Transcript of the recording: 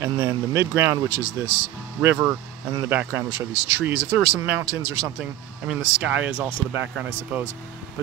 And then the midground, which is this river, and then the background, which are these trees. If there were some mountains or something, I mean, the sky is also the background, I suppose. But